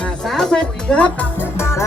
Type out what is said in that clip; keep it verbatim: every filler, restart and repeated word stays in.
สาธารณสุขนะครับ